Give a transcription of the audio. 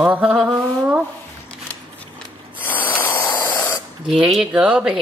Oh, there you go, baby.